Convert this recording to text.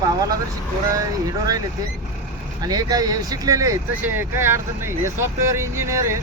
भावाला जर थोडं हिडो राहिले ते. आणि हे काय हे शिकलेले आहे, तसे काही अडचण नाही. हे सॉफ्टवेअर इंजिनियर आहे.